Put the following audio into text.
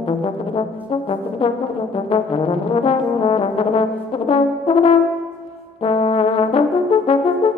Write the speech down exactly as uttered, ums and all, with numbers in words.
(no speech)